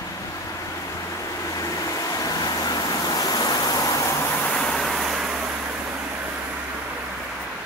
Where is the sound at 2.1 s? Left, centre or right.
Left.